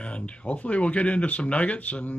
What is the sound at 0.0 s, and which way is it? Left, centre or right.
Speech, left.